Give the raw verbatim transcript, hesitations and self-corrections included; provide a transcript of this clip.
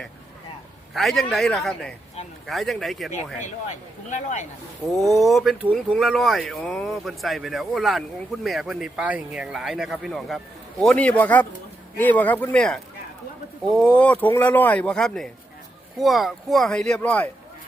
ขายจังไดล่ะครับเนี่ยขายจังไดเขียดหมูแห้ง ร้อยถุงละร้อยนั่น โอ้เป็นถุงถุงละร้อยโอ้เพิ่นใส่ไปแล้วโอ้ร้านของคุณแม่เพิ่นนี่ปลาแห้งๆหลายนะครับ พี่น้องครับ โอ้นี่บ่ครับ นี่บ่ครับคุณแม่ โอ้ถุงละร้อยบ่ครับนี่ คั่วคั่วให้เรียบร้อย